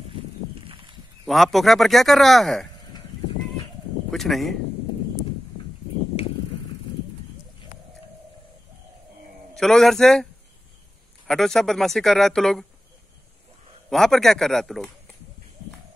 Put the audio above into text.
वहां पोखरा पर क्या कर रहा है? कुछ नहीं। चलो उधर से हटो, सब बदमाशी कर रहा है तो लोग। वहां पर क्या कर रहा है तो लोग?